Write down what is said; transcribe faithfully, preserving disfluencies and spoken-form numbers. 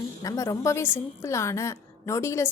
நம்ம ரொம்பவே சிம்பிளான நொடியில்.